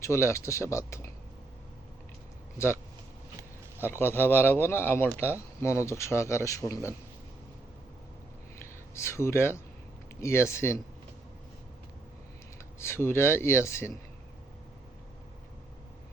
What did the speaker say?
চলে আসতে সে বাধ্য। যাক, আর কথা বাড়াবো না, আমলটা মনোযোগ সহকারে শুনবেন। সূরা ইয়াসিন, সূরা ইয়াসিন।